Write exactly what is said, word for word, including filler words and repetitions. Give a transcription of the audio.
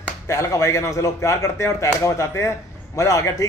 तहलका भाई के नाम से लोग प्यार करते हैं और तहलका मचाते हैं। मजा आ गया, ठीक।